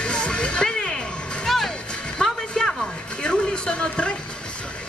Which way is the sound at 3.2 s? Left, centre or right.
Centre.